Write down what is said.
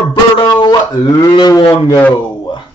Roberto Luongo.